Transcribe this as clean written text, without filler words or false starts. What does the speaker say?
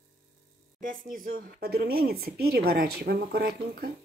Когда снизу подрумянится, переворачиваем аккуратненько.